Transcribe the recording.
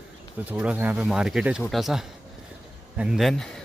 तो थोड़ा सा यहाँ पे मार्केट है छोटा सा, एंड then.